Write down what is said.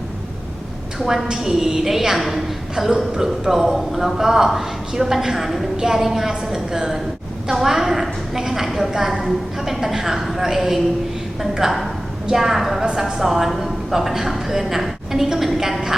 ทวนถี่ได้อย่างทะลุปรุโปร่งแล้วก็คิดว่าปัญหานี้มันแก้ได้ง่ายซะเหลือเกิน แต่ว่าในขณะเดียวกันถ้าเป็นปัญหาของเราเอง มันกลับยากแล้วก็ซับซ้อนกว่าปัญหาเพื่อนนะอันนี้ก็เหมือนกันค่ะ